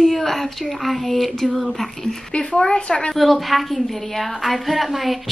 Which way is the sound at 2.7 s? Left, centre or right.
Left.